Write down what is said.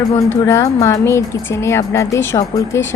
বন্ধুরা, মামির কিচেনে আপনাদের সকলকে।